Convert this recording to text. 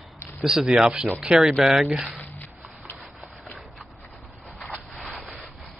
This is the optional carry bag.